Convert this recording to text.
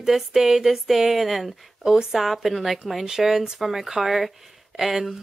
This day, this day, and then OSAP and like my insurance for my car and